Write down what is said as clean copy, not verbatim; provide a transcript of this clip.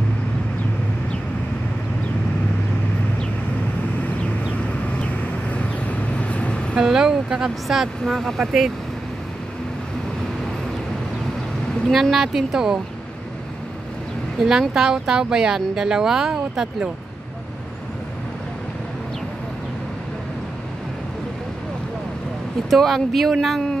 Hello, kakabsat, mga kapatid. Tignan natin to, oh. Ilang tao-tao ba yan? Dalawa o tatlo? Ito ang view ng